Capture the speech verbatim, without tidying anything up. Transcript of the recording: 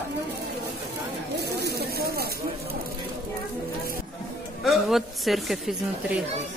Вот церковь изнутри.